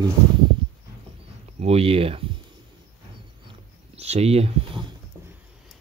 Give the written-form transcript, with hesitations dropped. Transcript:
वो ये है, सही है।